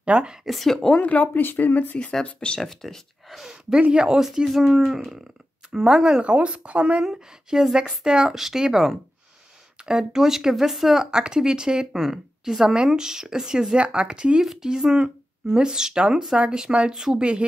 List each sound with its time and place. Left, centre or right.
0.0 s speech: right
0.5 s a woman's voice: centre
0.9 s speech: left
2.2 s speech: left
2.6 s speech: centre
3.9 s speech: centre
4.2 s speech: centre
6.2 s speech: right
7.1 s speech: centre
11.1 s speech: centre
14.4 s speech: centre
17.2 s speech: right